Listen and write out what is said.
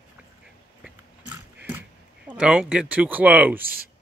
Don't get too close.